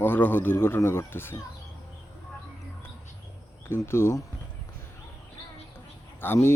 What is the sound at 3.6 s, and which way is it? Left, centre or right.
Speech, left.